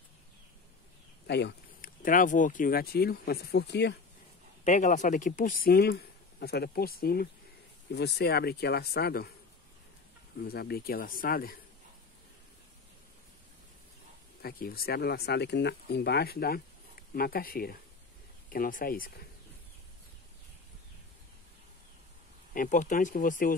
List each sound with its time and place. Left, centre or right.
1.2 s speech: left
4.6 s speech: left
10.4 s speech: left
14.4 s speech: left
22.5 s speech: left